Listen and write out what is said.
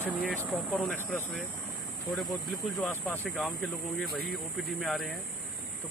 नहीं है, it's proper on express way. थोड़े बहुत बिल्कुल जो आसपास के गांव के लोग होंगे वही OPD में आ रहे हैं। तो।